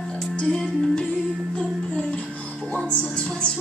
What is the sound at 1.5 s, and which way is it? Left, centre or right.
Music, left.